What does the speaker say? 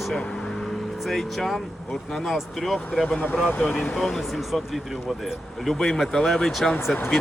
В цей чан, от на нас трьох, треба набрати орієнтовно 700 літрів води. Любий металевий чан — це 2.